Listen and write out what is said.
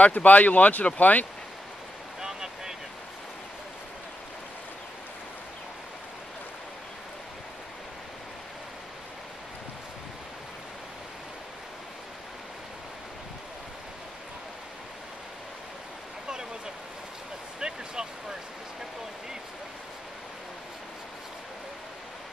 I have to buy you lunch and a pint? No, I'm not paying you. I thought it was a stick or something first. It just kept going deep.